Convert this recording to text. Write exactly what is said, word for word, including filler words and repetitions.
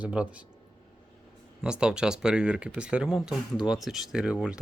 Розібратися. Настав час перевірки після ремонту. двадцять чотири вольта.